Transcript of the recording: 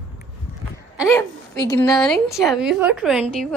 Arey, ignoring Chhavi for 24.